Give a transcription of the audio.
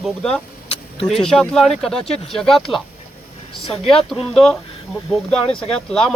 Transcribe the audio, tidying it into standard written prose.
बोगदा देशातला आणि कदाचित जगातला सगळ्यात रुंद बोगदा आणि सगळ्यात लांब.